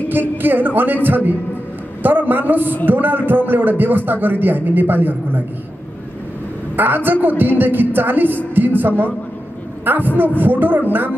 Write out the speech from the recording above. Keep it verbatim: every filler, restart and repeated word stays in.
के के होइन, अनेक छ नि। तर मान्नुहोस्, डोनाल्ड ट्रम्पले एउटा व्यवस्था गरिदिए हामी नेपालीहरूको लागि। आजको दिनदेखि चालिस दिनसम्म आफ्नो फोटो र नाम।